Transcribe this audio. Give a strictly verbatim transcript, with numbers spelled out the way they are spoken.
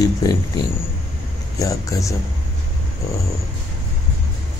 Painting क्या गजब। ओहो।